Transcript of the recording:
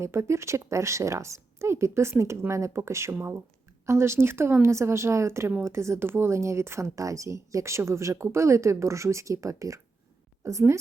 Папірчик перший раз, та й підписників в мене поки що мало. Але ж ніхто вам не заважає отримувати задоволення від фантазій, якщо ви вже купили той буржуйський папір. Знизу.